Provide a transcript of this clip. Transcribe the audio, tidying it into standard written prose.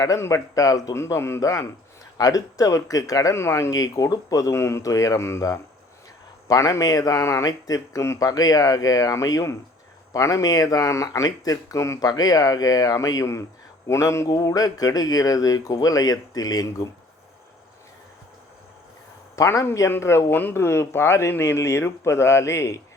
கடன்பட்டால் துன்பம்தான், அடுத்தவர்க்கு கடன் வாங்கி கொடுப்பதும் துயரம்தான். பணமேதான் அனைத்திற்கும் பகையாக அமையும், பணமேதான் அனைத்திற்கும் பகையாக அமையும். குணங்கூட கெடுகிறது குவலயத்தில் எங்கும். பணம் என்ற ஒன்று பாரினில் இருப்பதாலே.